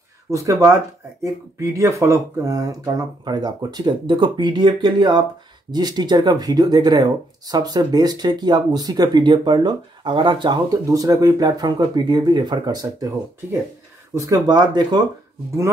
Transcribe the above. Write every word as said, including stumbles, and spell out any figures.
उसके बाद एक P D F follow करना पड़ेगा आपको, ठीक है। देखो P D F के लिए आप जिस टीचर का वीडियो देख रहे हो सबसे बेस्ट है कि आप उसी का P D F पढ़ लो। अगर आप चाहो तो दूसरा कोई प्लेटफॉर्म का P D F भी रेफर कर सकते हो, ठीक है। उसके बाद देखो do not.